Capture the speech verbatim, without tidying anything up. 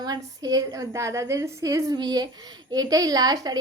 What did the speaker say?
আমার শেষ, দাদাদের শেষ বিয়ে, এটাই লাস্ট। আর।